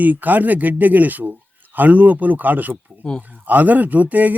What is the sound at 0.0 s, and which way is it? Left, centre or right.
Speech, right.